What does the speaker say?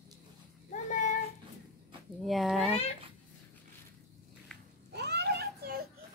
Mama. Iya.